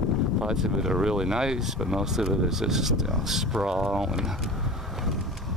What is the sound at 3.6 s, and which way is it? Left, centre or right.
Speech, right.